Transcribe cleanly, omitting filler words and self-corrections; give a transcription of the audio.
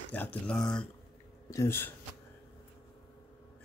You have to learn this.